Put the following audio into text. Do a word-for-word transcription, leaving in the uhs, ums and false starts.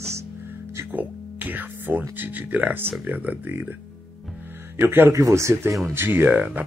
De qualquer fonte de graça verdadeira. Eu quero que você tenha um dia na